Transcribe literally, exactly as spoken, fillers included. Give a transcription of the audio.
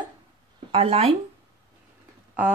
a lime.